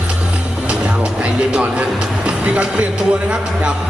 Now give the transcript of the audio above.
ดาบอกใจเย็นก่อนฮะ มีการเปลี่ยนตัวนะครับ ครับ